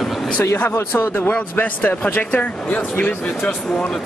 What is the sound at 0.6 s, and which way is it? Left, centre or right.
Speech, left.